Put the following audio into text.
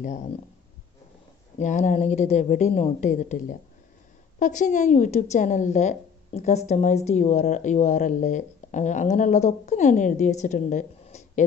എന്ന്. ഞാനാണെങ്കിൽ ഇത് എവിടെയും നോട്ട് ചെയ്തിട്ടില്ല. പക്ഷേ ഞാൻ യൂട്യൂബ് ചാനലിന്റെ കസ്റ്റമൈസ്ഡ് URL അങ്ങനെയുള്ളതൊക്കെ ഞാൻ എഴുതി വെച്ചിട്ടുണ്ട്.